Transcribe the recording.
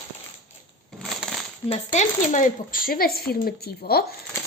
Następnie mamy pokrzywę z firmy Tivo.